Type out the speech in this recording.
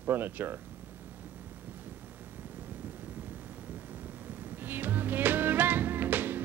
Furniture.